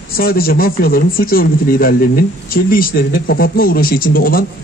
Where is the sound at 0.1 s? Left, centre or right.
Left.